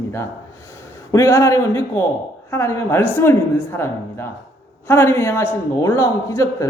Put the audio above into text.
우리가 하나님을 믿고 하나님의 말씀을 믿는 사람입니다. 하나님이 행하신 놀라운 기적들을